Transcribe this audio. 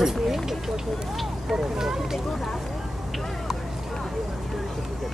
They go that way?